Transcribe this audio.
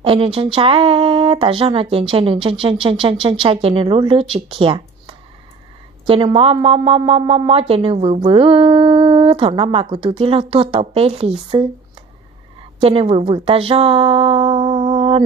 Es nws ntshai ntshai tas zog no ces ntshe nws ntshai ntshai ntshai ntshai ces nws lub hlwb tsis khiav. Ces nws mob mob mob mob mob mob ces nws vwm vwm, thaum no mas kuv tus tij laug tuag tau peb hlis xwb. Ces nws vwm vwm tas zog.